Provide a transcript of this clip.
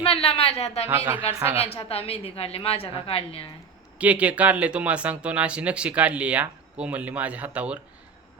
म्हणला माझ्या हाता मेहंदी हा का? हा का? काढ, सगळ्यांच्या हाता मेहंदी काढली, माझ्या का काढली नाही? के के काढले तुम्हाला सांगतो ना, अशी नक्षी काढली या कोमलने माझ्या हातावर.